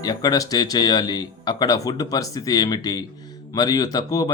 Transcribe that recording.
ఎక్కడ స్టే చేయాలి, అక్కడ ఫుడ్ పరిస్థితి ఏమిటి మరియు తక్కువ.